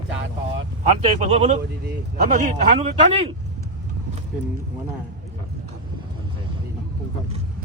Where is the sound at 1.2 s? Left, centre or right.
Right.